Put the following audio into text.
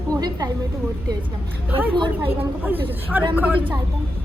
ফোরে প্রাইমারিতে ভর্তি হয়েছিলাম, এবার 4, 5 আমাকে পড়তে হয়েছিল। এবার আমি যদি চাইতাম।